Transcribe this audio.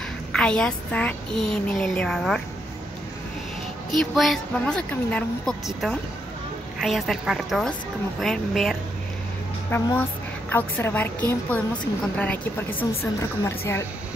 Allá está en el elevador. Y pues vamos a caminar un poquito. Allá está el Partos, como pueden ver. Vamos a observar qué podemos encontrar aquí porque es un centro comercial.